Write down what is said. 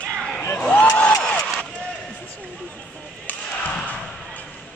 Is this already the third?